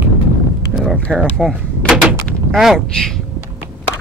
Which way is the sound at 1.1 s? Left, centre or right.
Right.